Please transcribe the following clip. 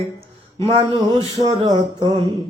মানুষ রতন।